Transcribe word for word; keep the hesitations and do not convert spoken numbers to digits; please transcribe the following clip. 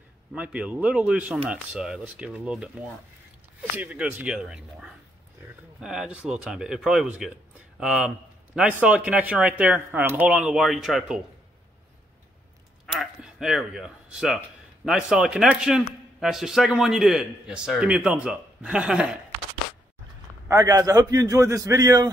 Might be a little loose on that side. Let's give it a little bit more. Let's see if it goes together anymore. There it goes. Eh, just a little tiny bit. It probably was good. Um, nice solid connection right there. All right, I'm gonna hold on to the wire. You try to pull. All right, there we go. So, nice solid connection. That's your second one you did. Yes, sir. Give me a thumbs up. All right, guys, I hope you enjoyed this video.